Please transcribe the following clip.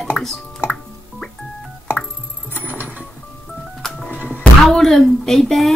These. Oldham, baby.